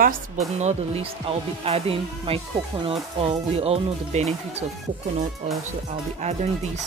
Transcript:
Last but not the least, I'll be adding my coconut oil. We all know the benefits of coconut oil, so I'll be adding this.